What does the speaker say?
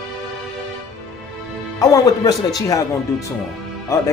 I wonder what the rest of the Uchiha gonna do to him. Oh, they